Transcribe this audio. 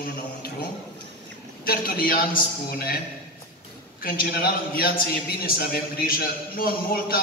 Înăuntru. Tertulian spune că, în general, în viață e bine să avem grijă nu în multa